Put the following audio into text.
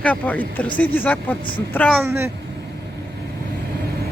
Intercity, zakład centralny.